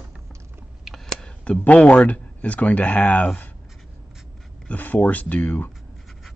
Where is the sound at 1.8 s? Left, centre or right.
Left.